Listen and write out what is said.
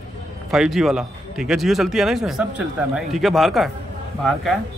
5G वाला, ठीक है। जियो चलती है ना इसमें? सब चलता है भाई। ठीक है, बाहर का है? बाहर का है।